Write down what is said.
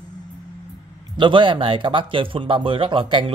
Đối với em này các bác chơi full 30 rất là căng.